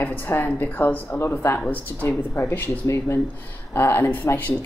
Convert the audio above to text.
Overturned because a lot of that was to do with the prohibitionist movement and information that